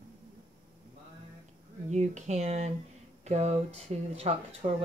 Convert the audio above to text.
You can go to the Chalk Couture